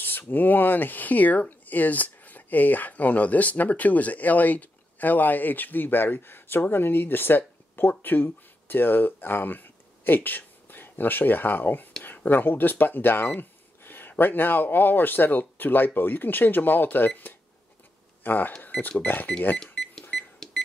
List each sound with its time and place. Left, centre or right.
0.3 s speech: left
18.2 s speech: left
19.6 s cash register: centre